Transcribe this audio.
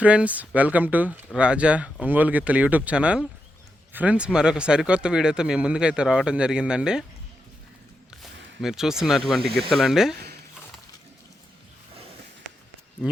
Friends, welcome to Raja Ongole గిత్తలు YouTube channel. Friends, మరొక సరికొత్త వీడియోతో మీ ముందుకైతే రావడం జరిగిందండి. మీరు చూస్తున్నటువంటి గిత్తలండి.